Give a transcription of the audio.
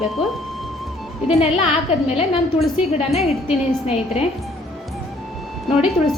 ಇದನ್ನೆಲ್ಲ ಹಾಕಿದ್ಮೇಲೆ ನಾನು ತುಳಸಿ ಗಿಡನ ಇಡ್ತೀನಿ ಸ್ನೇಹಿತರೆ. ನೋಡಿ, ತುಳಸಿ.